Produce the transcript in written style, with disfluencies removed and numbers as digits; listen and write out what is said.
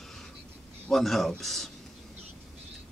One hopes.